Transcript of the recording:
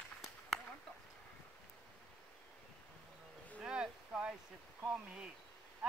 Du skal ikke komme hit.